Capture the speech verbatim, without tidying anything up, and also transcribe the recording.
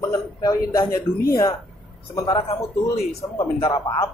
Mengenai indahnya dunia, sementara kamu tuli, kamu nggak mendengar apa-apa.